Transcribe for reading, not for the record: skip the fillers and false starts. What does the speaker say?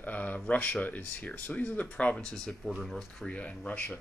Russia is here. So these are the provinces that border North Korea and Russia.